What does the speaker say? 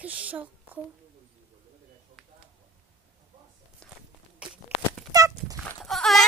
Che sciocco.